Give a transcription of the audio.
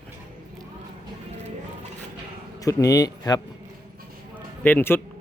ชุดนี้ครับ เป็นชุด